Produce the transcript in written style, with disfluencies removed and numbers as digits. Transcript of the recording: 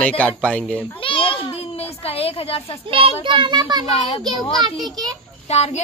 नहीं काट पाएंगे। एक दिन में इसका 1000 सब्सक्राइबर कंप्लीट हुआ है, बहुत ही टारगेट।